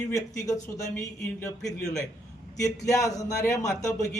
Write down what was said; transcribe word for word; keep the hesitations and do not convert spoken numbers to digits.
व्यक्तिगत सुद्धा मी इन- फिरलेलो आहे. तिथल्या असणाऱ्या माता भगिनी.